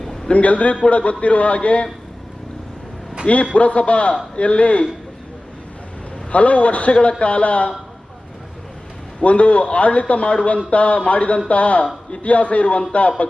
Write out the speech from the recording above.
ನಿಮ್ಗೆಲ್ರಿಗೂ ಕೂಡ ಗೊತ್ತಿರುವ ಹಾಗೆ ಈ ಪುರಸಭೆಯಲ್ಲಿ ಹಲವು ವರ್ಷಗಳ ಕಾಲ ಒಂದು ಆಡಳಿತ ಮಾಡಿದಂತಹ ಇತಿಹಾಸ ಇರುವಂತಹ ಪಕ್ಷ.